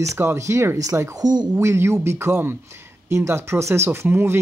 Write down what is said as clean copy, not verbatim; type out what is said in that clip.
This card here is like, who will you become in that process of moving?